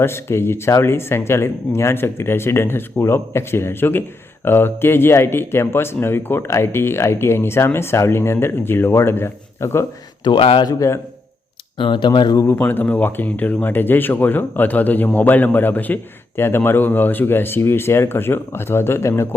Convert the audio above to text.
Trust KG Savli સંચાલિત જ્ઞાન શક્તિ residential school of excellence, okay. KGIT campus, Navikot, આઈટીઆઈની સામે, સાવલીની અંદર, જિલ્લો વડોદરા. ઓકે, તો આ શું કે તમારે રૂબરૂ પણ તમે વોકિંગ ઇન્ટરવ્યૂ માટે જઈ શકો છો અથવા તો જે મોબાઈલ નંબર આપે છે ત્યાં તમારું શું કહેવાય, સીવી શેર કરશો અથવા તો તેમને.